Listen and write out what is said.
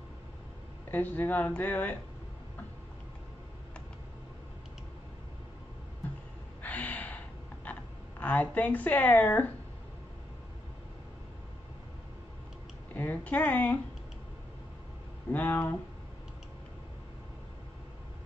Is she gonna do it? I think so. Okay. Now.